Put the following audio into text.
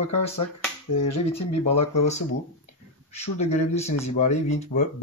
Bakarsak Revit'in bir balaklavası bu. Şurada görebilirsiniz ibareyi Wind.